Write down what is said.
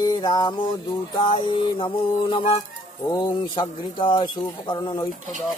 রামদূতায় নমো নমঃ। ওং সঘৃত সুপকরণ নৈথ।